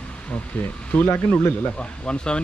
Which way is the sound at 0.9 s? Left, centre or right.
Left.